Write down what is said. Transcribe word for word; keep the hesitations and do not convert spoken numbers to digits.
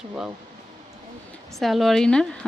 Wow, salwar inner.